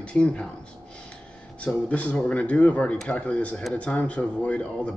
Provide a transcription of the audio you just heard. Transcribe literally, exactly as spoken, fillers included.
nineteen pounds. So this is what we're gonna do. I've already calculated this ahead of time to avoid all the